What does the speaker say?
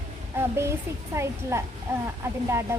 Basics ആയിട്ടുള്ള അതിന്റെ അടവ്.